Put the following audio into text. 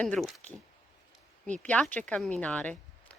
Wędrówki. Mi piace camminare.